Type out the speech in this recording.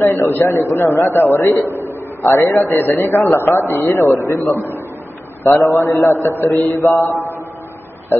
Innahu shaanii kunna hunaata warri areera teessanii kaan laqaatiina warri dhimma qaala waan illaa tatriibaa.